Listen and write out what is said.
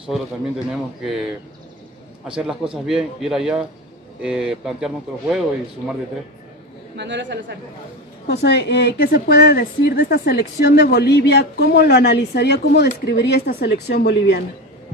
Nosotros también tenemos que hacer las cosas bien, ir allá, plantear nuestro juego y sumar de tres. Manuela Salazar. José, ¿qué se puede decir de esta selección de Bolivia? ¿Cómo lo analizaría? ¿Cómo describiría esta selección boliviana?